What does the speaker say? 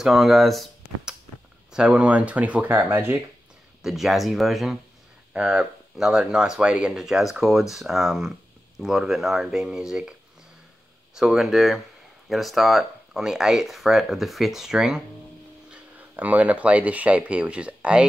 What's going on, guys? Today we're going to learn 24 Karat Magic, the jazzy version. Another nice way to get into jazz chords. A lot of it in R&B music. So what we're going to do, we're going to start on the 8th fret of the 5th string, and we're going to play this shape here, which is A,